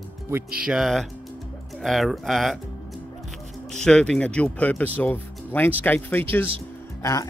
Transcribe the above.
Which are serving a dual purpose of landscape features.